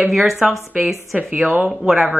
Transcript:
Give yourself space to feel whatever